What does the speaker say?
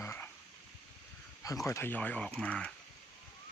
ค่อยๆทยอยออกมา